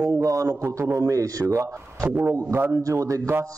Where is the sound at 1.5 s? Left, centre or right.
Right.